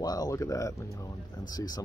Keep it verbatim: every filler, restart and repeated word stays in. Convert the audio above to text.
Wow, look at that, you know, and, and see some.